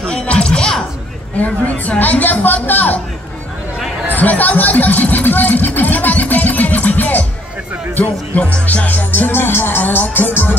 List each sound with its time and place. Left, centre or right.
0.0 s music: centre
1.4 s music: left
4.1 s music: left
8.4 s music: left